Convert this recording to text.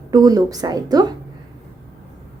Two loops ಆಯಿತು.